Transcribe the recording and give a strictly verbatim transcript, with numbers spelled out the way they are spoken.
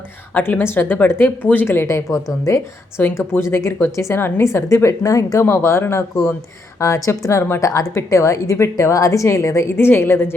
అట్ల మీద శ్రద్ధ పడితే పూజకి లేట్ అయిపోతుంది. సో ఇంకా పూజ దగ్గరికి వచ్చేసాను. అన్నీ సర్ది పెట్టినా ఇంకా మా వారు నాకు చెప్తున్నారు అనమాట, అది పెట్టావా, ఇది పెట్టావా, అది చేయలేదా, ఇది చేయలేదని.